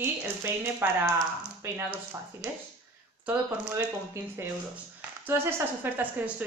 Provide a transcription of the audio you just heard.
Y el peine para peinados fáciles. Todo por 9,15 euros. Todas estas ofertas que os estoy